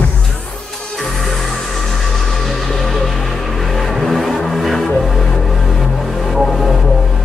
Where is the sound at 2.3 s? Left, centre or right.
Centre.